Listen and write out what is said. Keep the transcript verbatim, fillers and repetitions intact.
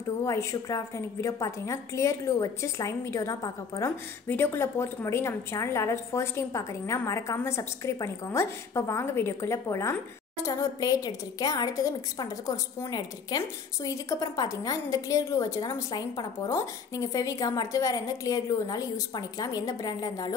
To Aishu craft. எனக்கு video பார்த்தீங்கன்னா clear clue வச்சு ஸ்லைம் வீடியோ தான் பார்க்க போகிறோம். வீடியோக்குள்ளே போகிறதுக்கு முன்னாடி நம்ம சேனல் யாராவது ஃபர்ஸ்ட் டைம் பார்க்குறீங்கன்னா மறக்காமல் சப்ஸ்கிரைப் பண்ணிக்கோங்க. இப்போ வாங்க வீடியோக்குள்ளே போகலாம். ஃபர்ஸ்ட் வந்து ஒரு பிளேட் எடுத்திருக்கேன். அடுத்தது மிக்ஸ் பண்ணுறதுக்கு ஒரு ஸ்பூன் எடுத்திருக்கேன். ஸோ இதுக்கப்புறம் பார்த்தீங்கன்னா இந்த கிளியர் க்ளூ வச்சு தான் நம்ம ஸ்லைம் பண்ண போகிறோம். நீங்கள் ஃபெவிகம் அடுத்து வேறு எந்த கிளியர் க்ளூ இருந்தாலும் யூஸ் பண்ணிக்கலாம், எந்த பிராண்டில் இருந்தாலும்.